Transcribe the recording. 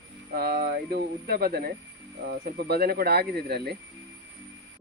ಇದು ಉದ್ದ ಬದನೆ, ಸ್ವಲ್ಪ ಬದನೆ ಕೂಡ ಆಗಿದೆ ಇದರಲ್ಲಿ.